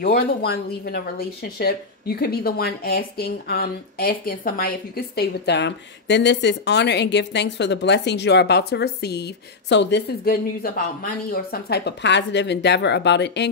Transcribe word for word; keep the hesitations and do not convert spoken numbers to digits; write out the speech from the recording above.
You're the one leaving a relationship. You could be the one asking, um, asking somebody if you could stay with them. Then this is honor and give thanks for the blessings you're about to receive. So this is good news about money or some type of positive endeavor about an income.